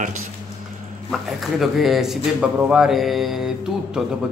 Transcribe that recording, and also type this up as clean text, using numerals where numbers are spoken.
Marzo? Ma credo che si debba provare tutto, dopo.